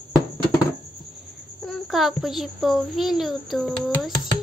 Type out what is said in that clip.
Um copo de polvilho doce.